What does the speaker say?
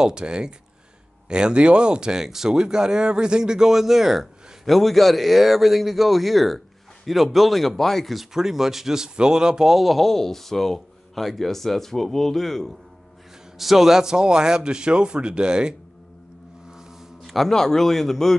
Tank and the oil tank. So we've got everything to go in there. And we got everything to go here. You know, building a bike is pretty much just filling up all the holes. So I guess that's what we'll do. So that's all I have to show for today. I'm not really in the mood.